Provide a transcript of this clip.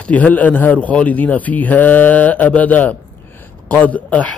الأنهار خالدين فيها أبدا قد.